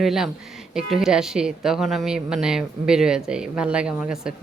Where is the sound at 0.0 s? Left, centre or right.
Centre.